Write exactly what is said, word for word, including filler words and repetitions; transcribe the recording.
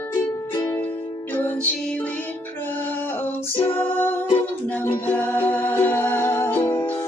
ดวงชีวิตพระองค์ทรงนำพา